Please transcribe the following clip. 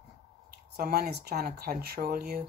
Someone is trying to control you.